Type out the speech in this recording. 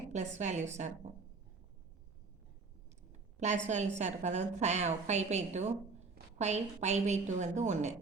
Plus வேல்யூஸாக இருக்கும். Plus வேல்யூஸாக இருக்கும். அதாவது 5 by 2, 5 pi by 2 வந்து ஒன்று.